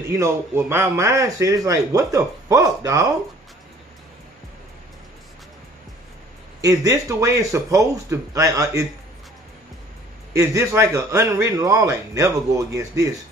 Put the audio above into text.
You know, with my mindset, it's like, what the fuck, dog? Is this the way it's supposed to, like, is this like an unwritten law? Like, never go against this.